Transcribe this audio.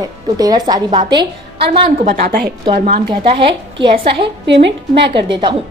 तो टेलर सारी बातें अरमान को बताता है। तो अरमान कहता है कि ऐसा है, पेमेंट मैं कर देता हूँ।